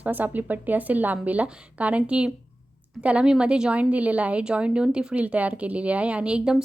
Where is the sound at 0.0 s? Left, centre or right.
Right.